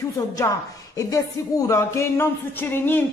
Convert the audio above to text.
Chiuso già e vi assicuro che non succede niente.